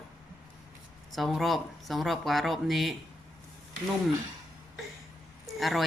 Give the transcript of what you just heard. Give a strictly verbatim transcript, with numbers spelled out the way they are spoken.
สองรอบสองรอบกว่ารอบนี้ นุ่ม อร่อย